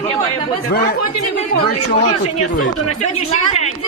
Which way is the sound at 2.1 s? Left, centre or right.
Left.